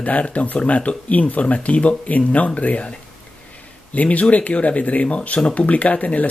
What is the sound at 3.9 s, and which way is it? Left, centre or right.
Speech, left.